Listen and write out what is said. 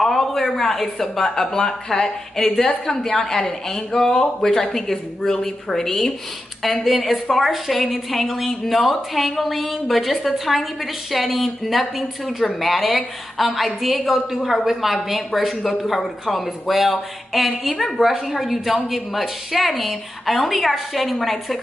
All the way around, it's a blunt cut, and it does come down at an angle, which I think is really pretty. And then as far as shedding and tangling, no tangling, but just a tiny bit of shedding, nothing too dramatic. I did go through her with my vent brush. You can go through her with a comb as well. And even brushing her, you don't get much shedding. I only got shedding when I took